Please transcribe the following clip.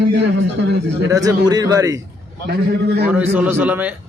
এটা হচ্ছে বুড়ির বাড়ি। মহানবী সাল্লাল্লাহু আলাইহি সাল্লামে।